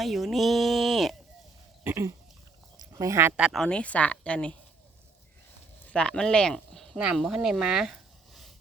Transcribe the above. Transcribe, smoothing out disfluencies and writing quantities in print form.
อยู่นี่ ไม่หาตัดเอาในสระจ้ะนี่ สระมันแหลงน้ำบ่ทันได้มา